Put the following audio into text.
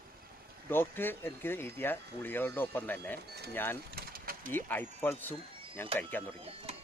Doctor എനിക്ക് എഴുതിയ ഗുളികകളുടെ ഒപ്പം തന്നെ ഞാൻ ഈ ഐപ്പൾസും ഞാൻ കഴിക്കാൻ തുടങ്ങി.